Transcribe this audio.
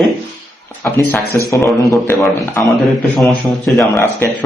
আপনি সাকসেসফুল অর্জন করতে পারবেন। আমাদের একটা সমস্যা হচ্ছে যে আমরা আজকে 100